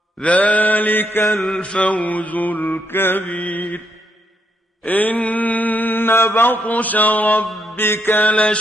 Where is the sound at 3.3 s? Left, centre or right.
Left.